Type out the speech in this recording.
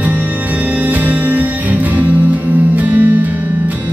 (no speech)